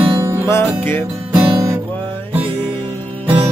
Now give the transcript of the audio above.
มาเก็บไว้